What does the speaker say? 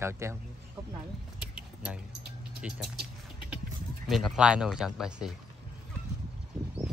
ក្រោយផ្ទះ គប់នៅ នៅទីទៅមានតែផ្លែនោះចាំបេះស៊ី។